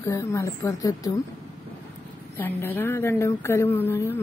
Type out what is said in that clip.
മലപ്പുറത്തെത്തും. 2:30, 2:45, 3 മണി.